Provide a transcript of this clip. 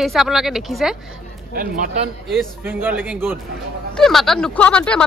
আহিছে, আপোনালোকে দেখিছে। And mutton is finger licking good. তুমি মাটন নোখোৱা মানুহটোৱে।